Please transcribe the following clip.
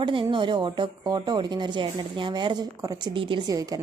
അവിടെ നിന്ന് ഒരു ഓട്ടോ ഓടിക്കുന്ന ഒരു ചേട്ടന്റെ അടുത്ത് ഞാൻ വേറെ കുറച്ച് ഡീറ്റെയിൽസ് ചോദിക്കായിരുന്നു.